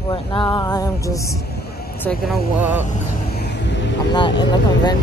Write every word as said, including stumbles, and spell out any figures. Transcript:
Right now, I am just taking a walk. I'm not in the convention.